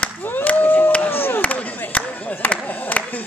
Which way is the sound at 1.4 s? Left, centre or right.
Left.